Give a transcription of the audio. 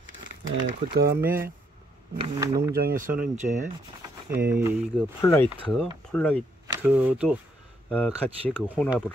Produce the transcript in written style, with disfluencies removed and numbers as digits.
그 다음에 농장에서는 이제 이거 펄라이트도 같이 그 혼합을.